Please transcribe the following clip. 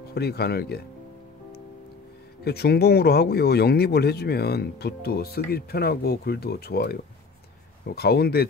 허리 가늘게 중봉으로 하고요. 역립을 해주면 붓도 쓰기 편하고 글도 좋아요. 가운데.